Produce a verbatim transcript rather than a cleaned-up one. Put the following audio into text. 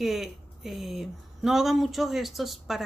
Que eh, no haga muchos gestos para